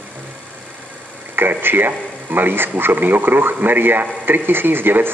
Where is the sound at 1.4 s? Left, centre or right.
Right.